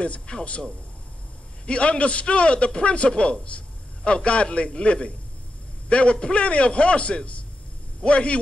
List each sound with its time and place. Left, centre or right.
0.3 s speech: left
1.7 s a man's voice: left